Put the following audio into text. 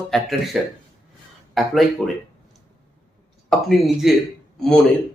Attraction apply করে আপনি নিজের মনের।